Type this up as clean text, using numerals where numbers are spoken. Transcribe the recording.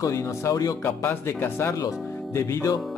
Dinosaurio capaz de cazarlos, debido